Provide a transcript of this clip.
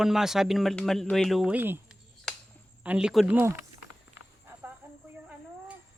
Masabi na maluway-luway eh. Ang likod mo. Naapakan ko yung ano.